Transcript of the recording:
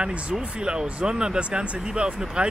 nicht so viel aus, sondern das Ganze lieber auf eine breite